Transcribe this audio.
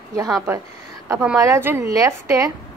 यहाँ पर। अब हमारा जो लेफ़्ट है।